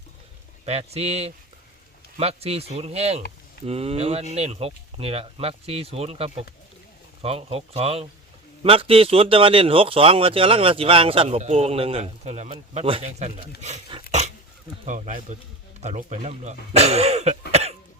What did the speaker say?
84 มัก 40 แฮง แต่ว่าเน้น 6 นี่ล่ะ มัก 40 กับ 6 2 62 มัก 40 แต่ว่าเน้น 62 ว่าจะกำลังว่าสิวางซั่นบ่ปู่ บางหนึ่งหั่น เท่านั้น มันไปจังซั่นน่ะ เอาหลายบ่ตลกไปนำเนาะ